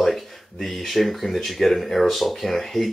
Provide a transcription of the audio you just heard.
Like the shaving cream that you get in an aerosol can. I hate